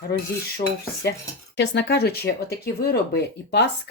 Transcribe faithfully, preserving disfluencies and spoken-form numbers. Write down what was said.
Розійшовся. Чесно кажучи, отакі вироби і паска.